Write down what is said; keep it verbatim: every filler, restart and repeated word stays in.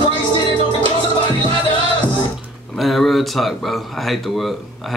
Christ did it on the cross, somebody lied to us. Man, real talk, bro. I hate the world. I